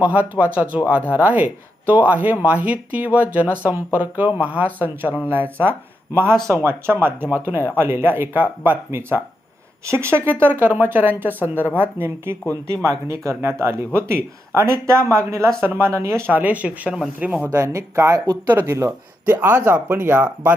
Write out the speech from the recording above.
महत्त्वाचा जो आधार आहे तो आहे माहिती व जनसंपर्क महासंचालनालयाचा महासंवादच्या माध्यमातून आलेल्या एका बातमीचा. शिक्षकेतर कर्मचाऱ्यांच्या संदर्भात नेमकी कोणती मागणी करण्यात आली होती आणि त्या मागणीला सन्माननीय शालेय शिक्षण मंत्री महोदयांनी काय उत्तर दिलं, ते आज आपण या.